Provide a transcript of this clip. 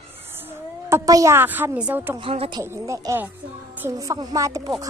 Papaya kha Mizo tawng khan ka theihnghilh daih e, thing fanghma te pawh kha.